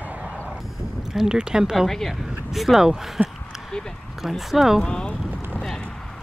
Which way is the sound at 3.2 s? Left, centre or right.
Right.